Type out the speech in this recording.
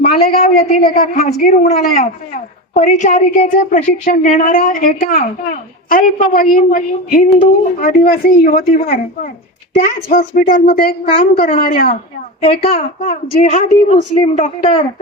मालेगाव येथील एका खासगी रुग्णालयात परिचारिकेचे प्रशिक्षण घेणाऱ्या एका अल्पवयीन हिंदू आदिवासी युवतीवर त्याच हॉस्पिटलमध्ये काम करणाऱ्या एका जिहादी मुस्लिम डॉक्टर.